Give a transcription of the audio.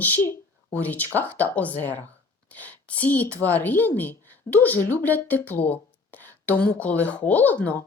Інші у річках та озерах. Ці тварини дуже люблять тепло, тому коли холодно,